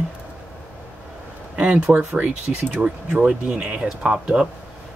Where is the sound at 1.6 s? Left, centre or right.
Right.